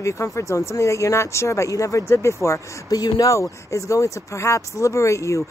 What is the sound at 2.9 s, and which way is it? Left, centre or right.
Speech, left.